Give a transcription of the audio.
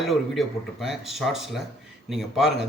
ஒரு வீடியோ போட்டிருப்பேன் ஷார்ட்ஸில், நீங்கள் பாருங்கள்.